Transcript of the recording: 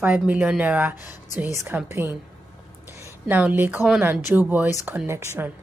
5 million naira to his campaign. Now, Laycon and Joeboy's connection.